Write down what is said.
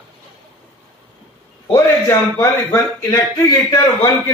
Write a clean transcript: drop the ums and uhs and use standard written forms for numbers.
For example, if an electric heater 1